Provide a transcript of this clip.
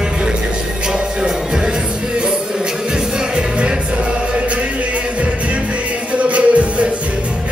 Gonna get you fucked up. It's the inventor, it really is and you be to the.